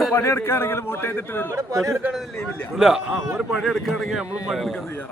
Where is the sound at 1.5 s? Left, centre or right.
Right.